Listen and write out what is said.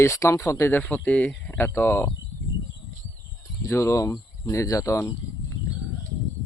ইসলামপন্থীদের প্রতি এত জুলুম নির্যাতন।